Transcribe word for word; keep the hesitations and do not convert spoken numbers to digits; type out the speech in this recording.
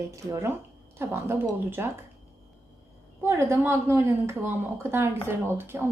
Ekliyorum. Tabanda boğulacak. Bu arada Magnolia'nın kıvamı o kadar güzel oldu ki.